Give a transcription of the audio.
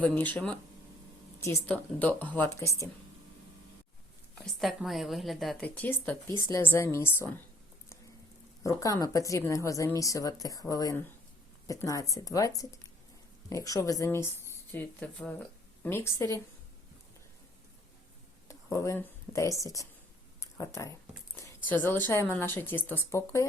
Вимішуємо тісто до гладкості. Ось так має виглядати тісто після замісу. Руками потрібно його замісювати хвилин 15-20. Якщо ви замісюєте в міксері, то хвилин 10 хватає. Все, залишаємо наше тісто в спокої.